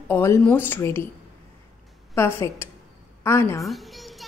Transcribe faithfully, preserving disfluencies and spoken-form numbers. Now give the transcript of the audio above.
Almost ready, perfect. ஆனால்.